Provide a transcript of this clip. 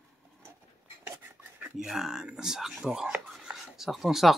Yan, sakto. Saktong-sakto.